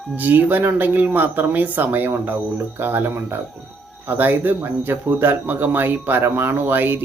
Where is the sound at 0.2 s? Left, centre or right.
Right.